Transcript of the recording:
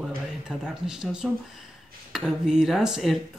ყველა ერთად აღნიშნავს, რომ კვირას.